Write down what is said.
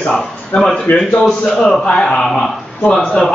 少。那么圆周是2派 r 嘛，周长是2。